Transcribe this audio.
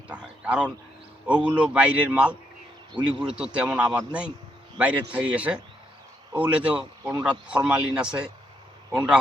হয়, কারণ ওগুলো বাইরের মাল, উলিপুরে তো তেমন আবাদ নেই, বাইরের থেকে এসে ওগুলোতে কোনটা ফরমালিন আছে, কোনটা।